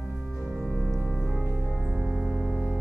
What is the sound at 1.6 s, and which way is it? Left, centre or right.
Music, centre.